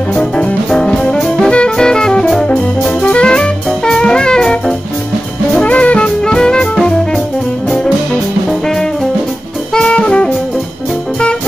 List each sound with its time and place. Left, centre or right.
0.7 s music: centre
5.6 s music: left
9.8 s jazz: centre